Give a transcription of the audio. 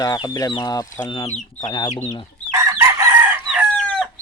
Sa kabila mga panabong na.